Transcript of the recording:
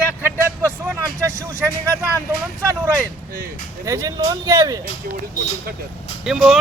या खड्ड्यात बसून आमच्या शिवसैनिकाचं आंदोलन चालू राहील, याची नोंद घ्यावी.